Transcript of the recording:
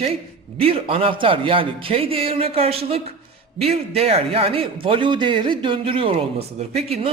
Şey bir anahtar yani key değerine karşılık bir değer yani value değeri döndürüyor olmasıdır. Peki nasıl?